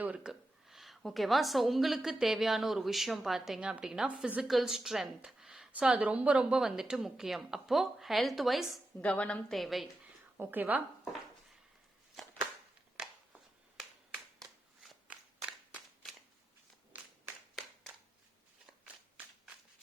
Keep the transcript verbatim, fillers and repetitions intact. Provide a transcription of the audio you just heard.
இருக்கு. ஓகேவா? ஸோ உங்களுக்கு தேவையான ஒரு விஷயம் பார்த்தீங்க அப்படின்னா physical strength. So அது ரொம்ப ரொம்ப வந்துட்டு முக்கியம். அப்போது ஹெல்த் வைஸ் கவனம் தேவை. ஓகேவா?